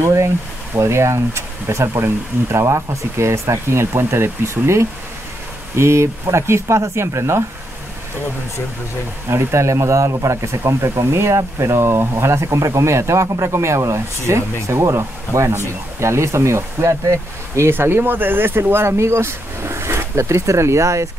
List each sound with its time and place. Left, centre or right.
0.0 s speech: right
9.3 s speech: right
17.7 s speech: right